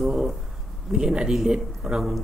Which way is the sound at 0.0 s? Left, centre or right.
Centre.